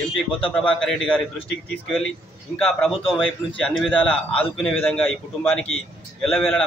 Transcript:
MP కొత్త ప్రభాకర్ రెడ్డి గారి దృష్టికి తీసుకువెళ్ళి ఇంకా ప్రభుత్వం వైపు నుంచి అన్ని విధాలా ఆదుకునే విధంగా ఈ కుటుంబానికి ఎల్లవేళలా.